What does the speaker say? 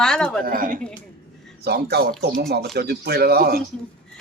มาแล้วบัดนี้ 29ต้มน้ำหมอกระเจียวจนเปื่อยแล้วเนาะ